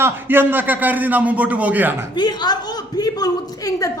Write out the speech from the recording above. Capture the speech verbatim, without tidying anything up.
എന്നൊക്കെ കരുതി നാം മുമ്പോട്ട് പോവുകയാണ്. We are all people who think that.